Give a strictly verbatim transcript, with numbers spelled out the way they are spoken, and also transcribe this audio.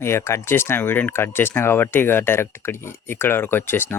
ఇక కట్ చేసిన వీడియోని కట్ చేసిన కాబట్టి ఇక డైరెక్ట్ ఇక్కడికి ఇక్కడ వరకు వచ్చేసిన.